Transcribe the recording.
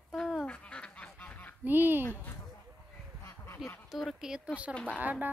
Nih, di Turki itu serba ada.